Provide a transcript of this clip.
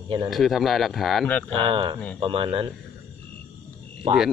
แค่นั้น คือทำลายหลักฐาน ประมาณนั้น เหรียญ